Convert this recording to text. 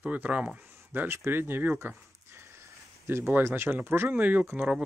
Стоит рама. Дальше передняя вилка. Здесь была изначально пружинная вилка, но работа